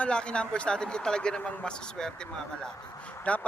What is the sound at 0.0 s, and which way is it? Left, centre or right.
A man's voice, centre.